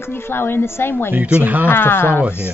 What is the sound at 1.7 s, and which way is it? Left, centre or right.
Speech, left.